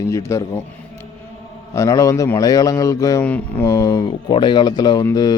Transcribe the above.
செஞ்சுட்டு தான் இருக்கோம். அதனால் வந்து மழை காலங்களுக்கும் கோடை காலத்தில் வந்து.